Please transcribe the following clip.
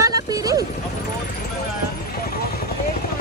पीरी।